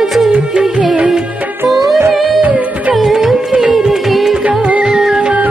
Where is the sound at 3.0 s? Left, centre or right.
Centre.